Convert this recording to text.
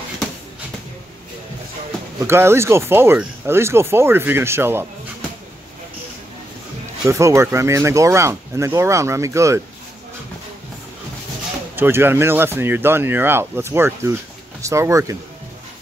But go, at least go forward. At least go forward if you're going to shell up. Good footwork, Remy. And then go around. And then go around, Remy. Good. George, you got a minute left and you're done and you're out. Let's work, dude. Start working.